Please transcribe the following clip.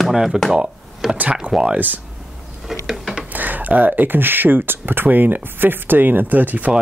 one I ever got, attack-wise. It can shoot between 15 and 35